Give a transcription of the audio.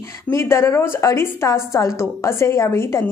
मी दररोज 2.5 तास चालतो, असे यावेळी त्यांनी.